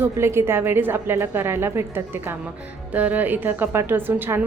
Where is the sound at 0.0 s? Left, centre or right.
Right.